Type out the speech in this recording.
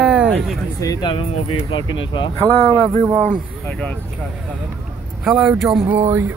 As you can see, Darren will be vlogging as well. Hello everyone. Hi guys, subscribe to Darren. Hello John Boy.